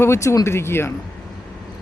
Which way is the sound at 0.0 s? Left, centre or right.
Left.